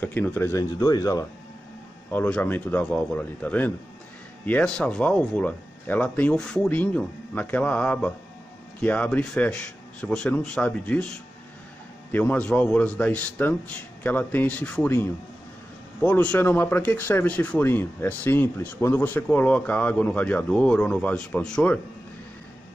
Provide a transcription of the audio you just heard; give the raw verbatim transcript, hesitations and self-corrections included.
Aqui no trezentos e dois, olha lá. Olha o alojamento da válvula ali, tá vendo? E essa válvula, ela tem o furinho naquela aba que abre e fecha. Se você não sabe disso, tem umas válvulas da estante que ela tem esse furinho. Pô, Luciano, mas para que que serve esse furinho? É simples, quando você coloca água no radiador ou no vaso expansor,